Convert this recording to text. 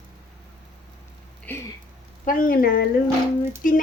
పొంగనాలు తిన.